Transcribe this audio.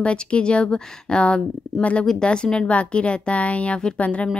बज के जब मतलब कि 10 मिनट बाकी रहता है या फिर 15 मिनट।